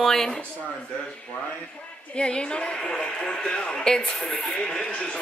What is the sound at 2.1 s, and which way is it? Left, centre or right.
A woman's voice, left.